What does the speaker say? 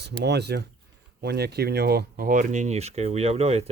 Мазю. Вон які в нього гарні ніжки, уявляєте?